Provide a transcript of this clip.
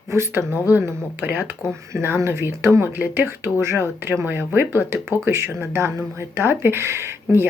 В установленому порядку на нові. Тому для тих, хто вже отримує виплати, поки що на даному етапі ніяк.